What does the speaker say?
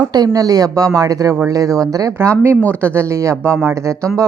ಯಾವ ಟೈಮ್ನಲ್ಲಿ ಹಬ್ಬ ಮಾಡಿದರೆ ಒಳ್ಳೆಯದು ಅಂದರೆ ಬ್ರಾಹ್ಮಿ ಮುಹೂರ್ತದಲ್ಲಿ ಹಬ್ಬ ಮಾಡಿದರೆ ತುಂಬ.